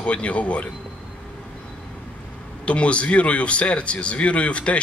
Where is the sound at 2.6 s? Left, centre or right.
Left.